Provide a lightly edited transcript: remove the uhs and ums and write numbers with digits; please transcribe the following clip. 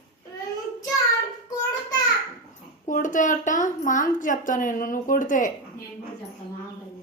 కొడితే అట్ట మామకి చెప్తా నేను, నువ్వు కొడితే. నేను కూడా చెప్తా మామ.